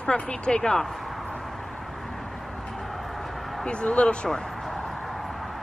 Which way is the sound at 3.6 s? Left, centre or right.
Left.